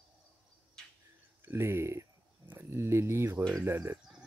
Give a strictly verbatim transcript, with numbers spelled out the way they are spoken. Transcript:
Les, les livres, la, la,